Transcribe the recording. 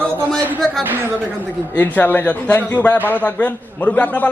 আরো কমায় দিবে, খাট নিয়ে যাবে এখান থেকে। ইনশাআল্লাহ। Thank you ভাইয়া, ভালো থাকবেন। মুরব্বী, আপনার।